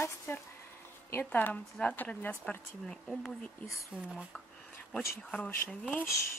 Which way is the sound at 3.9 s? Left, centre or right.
Right.